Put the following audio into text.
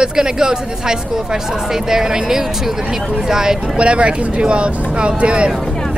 Was going to go to this high school if I still stayed there, and I knew two of the people who died. Whatever I can do, I'll do it.